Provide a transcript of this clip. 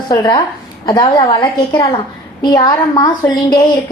சொல்கிறா, அதாவது அவளை கேட்குறாளாம், நீ யாரம்மா சொல்லிகிட்டே இருக்க?